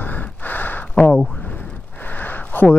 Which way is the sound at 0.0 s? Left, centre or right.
Left.